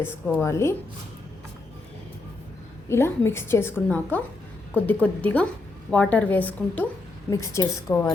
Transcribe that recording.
చేసుకోవాలి. ఇలా మిక్స్ చేసుకున్నాక కొద్ది కొద్దిగా వాటర్ వేసుకుంటూ మిక్స్ చేసుకోవాలి.